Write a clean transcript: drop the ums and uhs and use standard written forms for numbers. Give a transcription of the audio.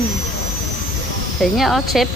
Thế nhá, chế.